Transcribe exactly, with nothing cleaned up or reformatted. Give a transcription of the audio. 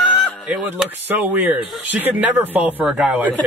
It would look so weird. She could never fall for a guy like him.